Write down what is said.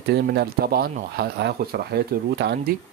Terminal طبعا، وهاخد صلاحيات ال root عندي.